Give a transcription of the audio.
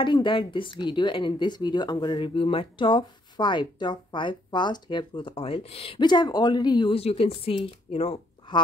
Regarding that, this video, and in this video I'm going to review my top 5 fast hair growth oil, which I've already used. You can see, you know,